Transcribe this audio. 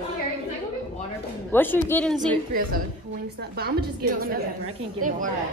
What you getting, Z? 307. Wingstop. But I'm gonna just get lemon pepper. I can't get no hot.